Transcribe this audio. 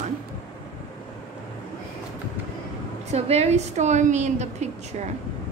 So very stormy in the picture.